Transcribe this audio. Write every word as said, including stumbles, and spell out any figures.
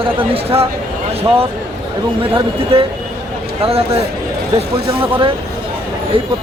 যাতে নিষ্ঠা, সৎ এবং মেধার ভিত্তিতে তারা যাতে দেশ পরিচালনা করে, এই।